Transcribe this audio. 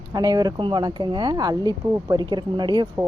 அனைவருக்கும் வணக்கங்க. அல்லிப்பூ பறிக்கிறதுக்கு முன்னாடியே.